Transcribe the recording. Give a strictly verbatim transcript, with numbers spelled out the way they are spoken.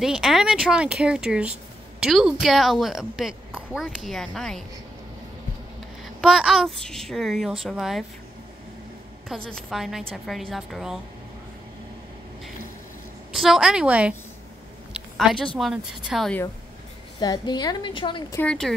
The animatronic characters do get a little bit quirky at night. But I'm sure you'll survive. 'Cause it's Five Nights at Freddy's after all. So anyway, I just wanted to tell you that the animatronic characters